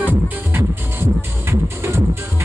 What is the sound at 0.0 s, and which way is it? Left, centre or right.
Music, right.